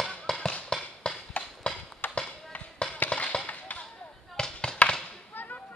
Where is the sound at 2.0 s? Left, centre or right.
Left.